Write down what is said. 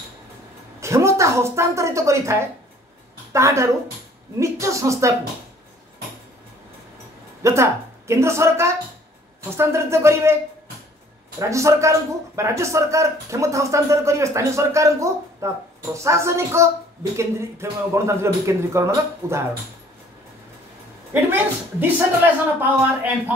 କ୍ଷମତା ହସ୍ତାନ୍ତରିତ କରିଥାଏ ତାହାଠାରୁ ନୀଚ ସଂସ୍ଥାକୁ, ଯଥା କେନ୍ଦ୍ର ସରକାର ହସ୍ତାନ୍ତରିତ କରିବେ ରାଜ୍ୟ ସରକାରଙ୍କୁ ବା ରାଜ୍ୟ ସରକାର କ୍ଷମତା ହସ୍ତାନ୍ତର କରିବେ ସ୍ଥାନୀୟ ସରକାରଙ୍କୁ, ତା ପ୍ରଶାସନିକ ଗଣତାନ୍ତ୍ରିକ ବିକେନ୍ଦ୍ରୀକରଣର ଉଦାହରଣ। It means decentralization of power and.